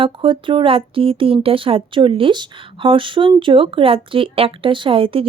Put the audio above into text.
নক্ষত্র রাত্রি 3টা 47, হর্ষণ যোগ রাত্রি 1টা 37।